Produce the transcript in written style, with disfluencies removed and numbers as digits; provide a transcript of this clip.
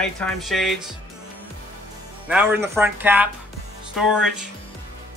Nighttime shades. Now we're in the front cap, storage.